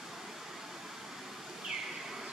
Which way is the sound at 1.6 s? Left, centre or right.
Centre.